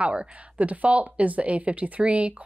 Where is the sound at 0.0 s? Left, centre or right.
Right.